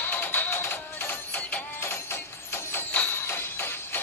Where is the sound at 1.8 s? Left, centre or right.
Left.